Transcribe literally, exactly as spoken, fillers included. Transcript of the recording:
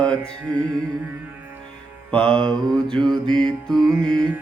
আছে, পাও যদি তুমি।